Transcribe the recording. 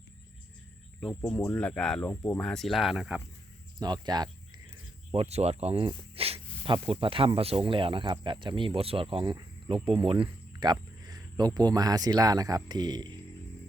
หลวงปู่หมุนและก็หลวงปู่มหาศิลานะครับ นอกจาก บทสวดของ พระพุทธพระธรรมพระสงฆ์แล้วนะครับก็จะมีบทสวดของหลวงปู่หมุนกับ หลวงปู่มหาศิลานะครับ ที่